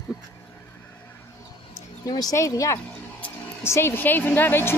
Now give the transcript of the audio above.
Nummer 7, ja. De 7 gevende, weet je.